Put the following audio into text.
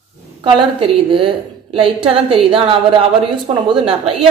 Colour தெரியுது, லைட்டாக தான் தெரியுது. ஆனால் அவர் யூஸ் பண்ணும்போது நிறைய.